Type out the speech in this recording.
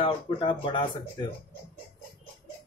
Output आप बढ़ा सकते हो।